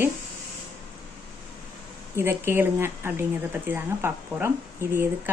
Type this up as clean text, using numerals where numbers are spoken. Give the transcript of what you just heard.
இதை கேளுங்க அப்படிங்கிறத பற்றி தாங்க பார்க்க போகிறோம். இது எதுக்காக?